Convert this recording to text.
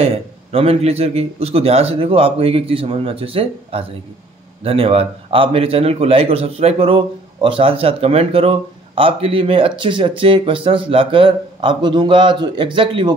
हैं नोमेनक्लेचर की, उसको ध्यान से देखो, आपको एक एक चीज़ समझ में अच्छे से आ जाएगी। धन्यवाद। आप मेरे चैनल को लाइक और सब्सक्राइब करो और साथ ही साथ कमेंट करो। आपके लिए मैं अच्छे से अच्छे क्वेश्चंस लाकर आपको दूंगा जो एग्जैक्टली वो।